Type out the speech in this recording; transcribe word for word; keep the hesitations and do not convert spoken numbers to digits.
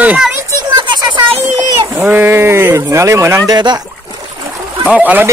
Licik make sasair. Wih, ngali menang teh eta. Oh, kalau.